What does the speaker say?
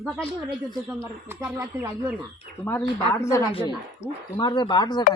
বাঁকা দিয়ে বেড়াইছো তো তোমার তার রাতে লাগিও না। তোমার এই বাট যেখান, তোমার যে বাট যেখান।